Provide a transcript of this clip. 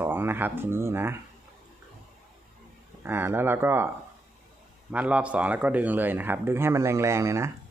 2นะครับ ทีนี้นะ แล้วเราก็ มัดรอบ2แล้วก็ดึงเลยนะครับ ดึงให้มันแรงๆเลยนะ